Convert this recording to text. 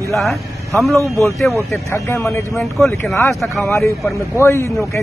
मिला है। हम लोग बोलते बोलते थक गए मैनेजमेंट को, लेकिन आज तक हमारे ऊपर में कोई।